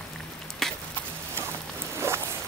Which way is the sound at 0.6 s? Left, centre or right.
Centre.